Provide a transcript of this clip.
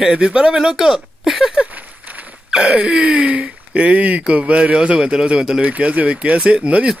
¡Dispárame, loco! Ey, compadre, vamos a aguantar, vamos a aguantar. Ve qué hace, ve qué hace. No dispara.